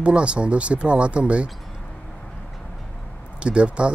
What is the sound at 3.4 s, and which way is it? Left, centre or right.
Speech, right.